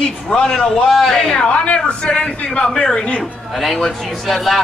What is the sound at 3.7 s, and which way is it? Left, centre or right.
Speech, centre.